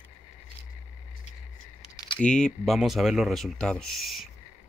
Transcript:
Y vamos a ver los resultados.